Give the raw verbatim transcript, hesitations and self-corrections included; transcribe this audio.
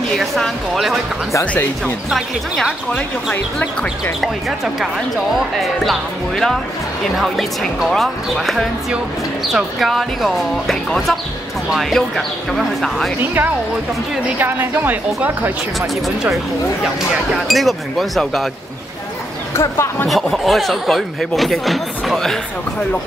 意嘅生果，你可以揀揀四種，但係其中有一個咧要係 liquid 嘅。我而家就揀咗誒藍莓啦，然後熱情果啦，同埋香蕉，就加呢個蘋果汁同埋 yogurt 咁樣去打嘅。點解我會咁中意呢間呢？因為我覺得佢係全墨爾本最好飲嘅一間。呢個平均售價，佢係八蚊。我我我隻手舉唔起部機。嘅時候佢係六。